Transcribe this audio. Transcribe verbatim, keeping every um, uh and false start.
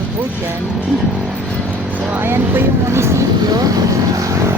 Po dyan. So, ayan po yung munisipyo.